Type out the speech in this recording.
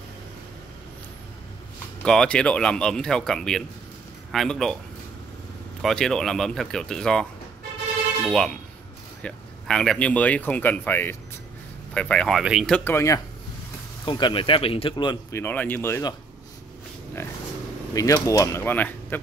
Có chế độ làm ấm theo cảm biến hai mức độ. Có chế độ làm ấm theo kiểu tự do, bù ẩm. Hàng đẹp như mới, không cần phải hỏi về hình thức các bác nhá. Không cần phải test về hình thức luôn vì nó là như mới rồi. Đấy. Bình nước bù ẩm này các bác này. Tất.